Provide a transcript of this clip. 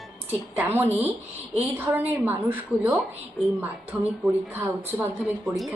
ঠিক তেমনই এই ধরনের মানুষগুলো এই মাধ্যমিক পরীক্ষা, উচ্চ মাধ্যমিক পরীক্ষা।